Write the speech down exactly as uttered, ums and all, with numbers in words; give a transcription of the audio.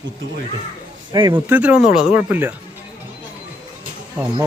ഏയ്, മുത്ത് ഇത്ര വന്നോളൂ, അത് കുഴപ്പമില്ല. അമ്മ.